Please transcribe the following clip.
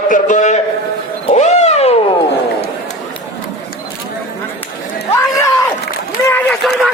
करतोय. ओ.